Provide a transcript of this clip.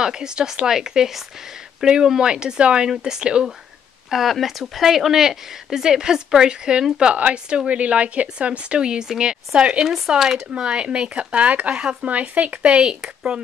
It's just like this blue and white design with this little metal plate on it. The zip has broken, but I still really like it, so I'm still using it. So inside my makeup bag I have my Fakebake bronzer.